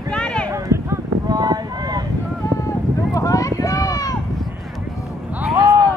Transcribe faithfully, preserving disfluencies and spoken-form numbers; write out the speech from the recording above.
Got it. Still behind you. Oh!